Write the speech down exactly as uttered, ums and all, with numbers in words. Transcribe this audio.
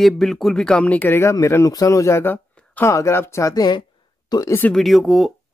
ये बिल्कुल भी काम नहीं करेगा, मेरा नुकसान हो जाएगा। हाँ, अगर आप चाहते हैं तो इस वीडियो को।